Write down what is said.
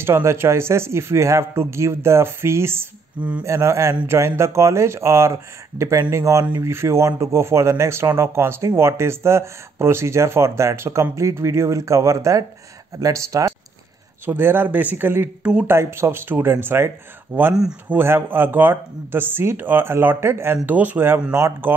On the choices, if you have to give the fees and join the college, or depending on if you want to go for the next round of counseling, what is the procedure for that. So complete video will cover that. Let's start. So there are basically two types of students, right? One who have got the seat or allotted, and those who have not got.